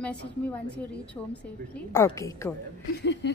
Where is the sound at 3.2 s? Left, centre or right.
Left.